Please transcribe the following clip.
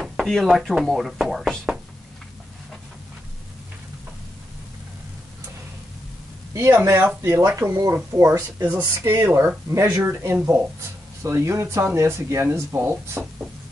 The electromotive force. EMF, the electromotive force, is a scalar measured in volts. So the units on this, again, is volts.